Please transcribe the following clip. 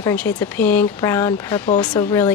Different shades of pink, brown, purple, so really